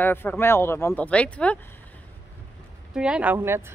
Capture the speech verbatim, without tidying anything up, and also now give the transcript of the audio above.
vermelden, want dat weten we. Doe jij nou net?